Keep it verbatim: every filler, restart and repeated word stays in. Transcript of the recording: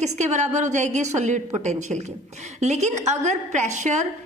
किसके बराबर हो जाएगी? सॉल्यूट पोटेंशियल के। लेकिन अगर प्रेशर